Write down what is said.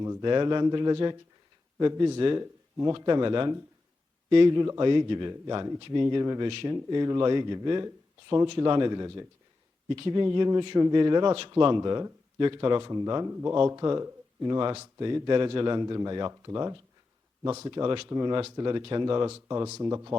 Değerlendirilecek ve bizi muhtemelen Eylül ayı gibi, yani 2025'in Eylül ayı gibi sonuç ilan edilecek. 2023'ün verileri açıklandı. YÖK tarafından bu 6 üniversiteyi derecelendirme yaptılar. Nasıl ki araştırma üniversiteleri kendi arasında puan